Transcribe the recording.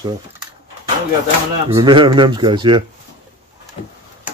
So. Oh, we got the M&M's. The M&M's, guys, yeah.